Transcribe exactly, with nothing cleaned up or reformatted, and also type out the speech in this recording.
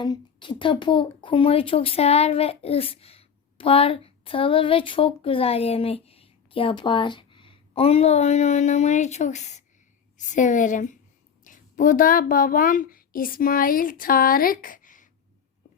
Kitap okumayı çok sever ve Ispartalı ve çok güzel yemek yapar. Onunla oyun oynamayı çok severim. Bu da babam İsmail Tarık.